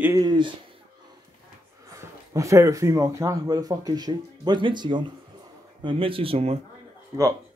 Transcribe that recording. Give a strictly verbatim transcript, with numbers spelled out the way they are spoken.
Is my favourite female cat. Where the fuck is she? Where's Mitzi gone? Uh, Mitzi somewhere. We got.